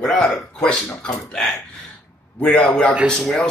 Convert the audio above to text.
Without a question, I'm coming back. Would I go somewhere else?